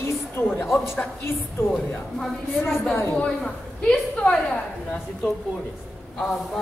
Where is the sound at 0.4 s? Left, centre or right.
Left.